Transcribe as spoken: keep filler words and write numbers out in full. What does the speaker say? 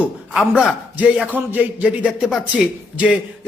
আমরা যে এখন যেই যেটি দেখতে পাচ্ছি যে।